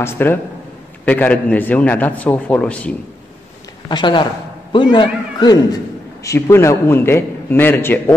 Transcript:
Noastră pe care Dumnezeu ne-a dat să o folosim. Așadar, până când și până unde merge